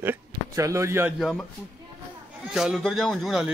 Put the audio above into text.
चलो जी, आज हम, चल उतर जा, हूँ झूला ले।